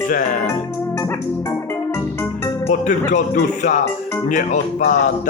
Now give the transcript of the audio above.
Bo tylko dusza nie odpada.